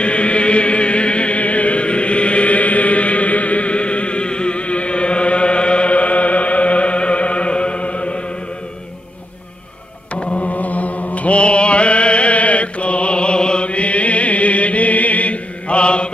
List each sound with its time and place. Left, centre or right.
0.0 s chant: left
10.1 s mantra: left
10.5 s mantra: left